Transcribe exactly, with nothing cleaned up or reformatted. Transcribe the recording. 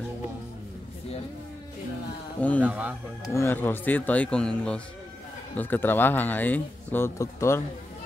Un, un errorcito ahí con los, los que trabajan ahí, los doctores.